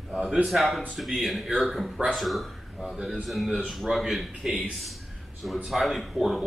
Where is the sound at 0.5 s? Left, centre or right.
Centre.